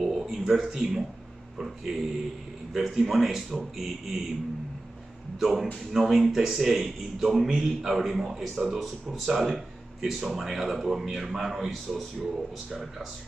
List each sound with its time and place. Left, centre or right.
0.0 s a sound: centre
0.5 s speech: centre
1.9 s speech: centre
2.7 s speech: centre
5.4 s speech: centre